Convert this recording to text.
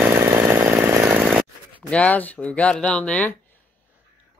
Guys, we've got it on there.